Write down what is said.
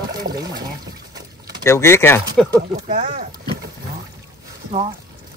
Keo ghét nha. Nó.